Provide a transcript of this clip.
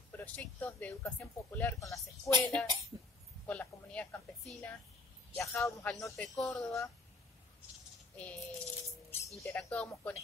Proyectos de educación popular con las escuelas, con las comunidades campesinas. Viajábamos al norte de Córdoba, interactuábamos con